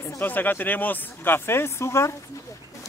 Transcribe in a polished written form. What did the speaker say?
Entonces acá tenemos café, azúcar.